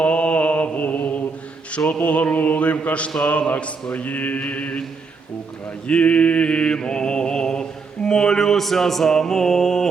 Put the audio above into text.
Що по груди в каштанах стоїть. Україно, молюся за.